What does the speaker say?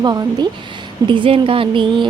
బాగుంది. డిజైన్ కానీ.